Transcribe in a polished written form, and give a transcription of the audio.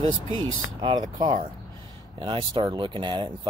This piece out of the car, and I started looking at it and thought,